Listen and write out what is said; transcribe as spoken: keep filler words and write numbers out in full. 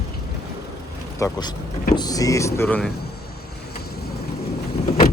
Також з цієї сторони.